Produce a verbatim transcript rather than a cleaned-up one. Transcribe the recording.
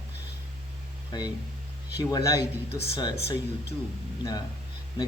Okay, hiwalay dito sa sa YouTube na.